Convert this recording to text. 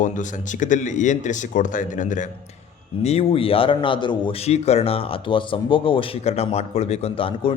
ಒಂದು ಸಂಚಿಕದಲ್ಲಿ ಏನು ತಿಳಿಸಿಕೊಡ್ತಾ ಇದ್ದೀನಿ ಅಂದರೆ, ನೀವು ಯಾರನ್ನಾದರೂ ವಶೀಕರಣ ಅಥವಾ ಸಂಭೋಗ ವಶೀಕರಣ ಮಾಡ್ಕೊಳ್ಬೇಕು ಅಂತ.